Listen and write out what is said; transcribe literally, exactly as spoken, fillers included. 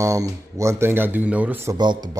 Um, one thing I do notice about the